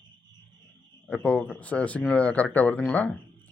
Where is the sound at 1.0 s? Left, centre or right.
Centre.